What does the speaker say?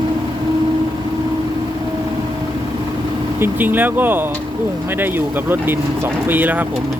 จริงๆแล้วก็กุ้งไม่ได้อยู่กับรถดิน2 ปีแล้วครับผม